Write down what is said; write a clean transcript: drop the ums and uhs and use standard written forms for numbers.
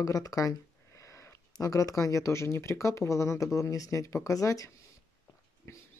Агроткань. Агроткань я тоже не прикапывала, надо было мне снять, показать.